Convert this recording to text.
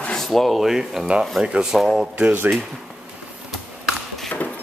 Slowly and not make us all dizzy.